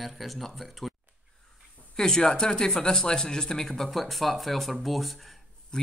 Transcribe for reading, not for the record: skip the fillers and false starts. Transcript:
America is not Victoria. Okay, so your activity for this lesson is just to make up a quick fact file for both.